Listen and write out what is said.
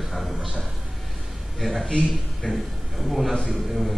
Dejando pasar. Aquí hubo una